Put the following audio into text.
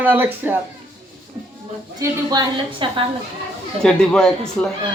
ना लक्षात. चेडी बाय लक्षात आलं का? चड्डी बॉय कसला?